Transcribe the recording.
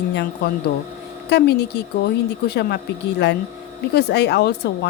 Niyang condo. Kami ni Kiko, hindi ko siya mapigilan because I also want